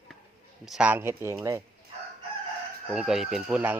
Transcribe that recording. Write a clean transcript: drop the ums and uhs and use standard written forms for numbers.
ช่างเฮ็ดเองเลย ผมก็สิเป็นผู้นั่ง